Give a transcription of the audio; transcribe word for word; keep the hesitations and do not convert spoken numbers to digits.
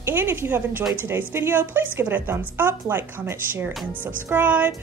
And if you have enjoyed today's video, please give it a thumbs up, like, comment, share, and subscribe.